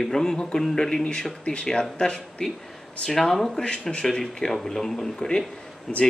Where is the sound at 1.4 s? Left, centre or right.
Left.